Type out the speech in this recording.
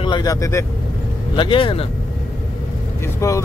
लग जाते थे, लगे हैं ना इसको।